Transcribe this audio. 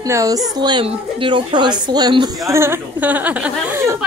No, Slim. Doodle Pro Slim.